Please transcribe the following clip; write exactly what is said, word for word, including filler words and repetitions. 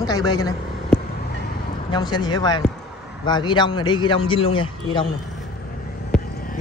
Cây B cho nè. Nhông xanh dĩa vàng và ghi đông này, đi ghi đông zin luôn nha, ghi đông này.